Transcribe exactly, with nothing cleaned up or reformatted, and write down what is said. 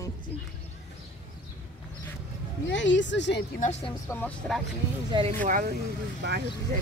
E é isso, gente, que nós temos para mostrar aqui em Jeremoabo, em um dos bairros de Jeremoabo.